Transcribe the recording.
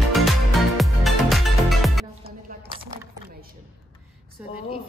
And I've done it like a snake formation, so that if